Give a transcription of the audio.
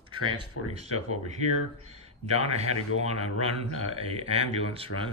Transporting stuff over here. Donna had to go on a run, a ambulance run.